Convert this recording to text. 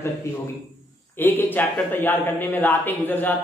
लगती होगी। एक एक चैप्टर तैयार करने में रातें गुजर जाती।